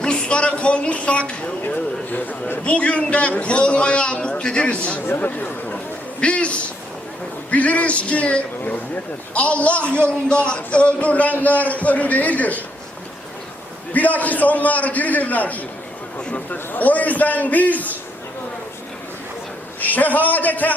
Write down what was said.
Rusları kovmuşsak bugün de kovmaya muktediriz. Biz biliriz ki Allah yolunda öldürülenler ölü değildir. Bilakis onlar diridirler. O yüzden biz şehadete